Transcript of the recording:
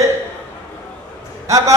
Agbára.